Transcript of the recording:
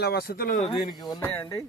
వసతులు దీనికి ఉన్నాయండి.